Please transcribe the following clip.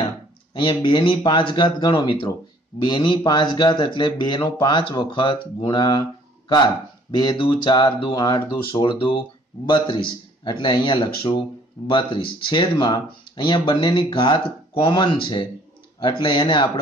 અહીંયા 2ની 5 ઘાત ગણો મિત્રો. 2ની 5 ઘાત એટલે 2નો 5 વખત ગુણાકાર. 2 દુ 4 દુ 8 દુ 16 દુ 32, એટલે અહીંયા લખશું 32. છેદમાં અહીંયા બંનેની ઘાત કોમન છે, એટલે એને આપણે